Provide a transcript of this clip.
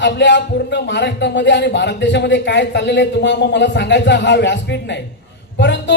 आपल्या पूर्ण महाराष्ट्रामध्ये आणि भारत देशामध्ये काय चाललेलं आहे तुम्हाला मला सांगायचा हा व्यासपीठ नाही, परंतु.